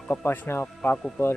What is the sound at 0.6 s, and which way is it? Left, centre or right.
Speech, left.